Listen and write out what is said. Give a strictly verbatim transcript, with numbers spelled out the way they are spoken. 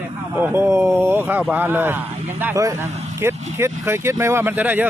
โอ้โห ข้าวบานเลย ยังได้ เคย ขนาดนั้นอะ คิดคิดเคยคิดไหมว่ามันจะได้เยอะ